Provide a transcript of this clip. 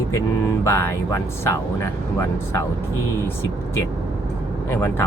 เป็นบ่ายวันเสาร์นะ วันเสาร์ที่ 17วันเสา